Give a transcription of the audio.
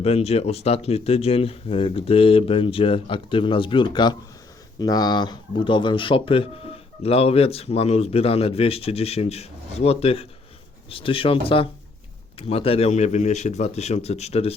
Będzie ostatni tydzień, gdy będzie aktywna zbiórka na budowę szopy dla owiec. Mamy uzbierane 210 zł z 1000. Materiał mnie wyniesie 2400.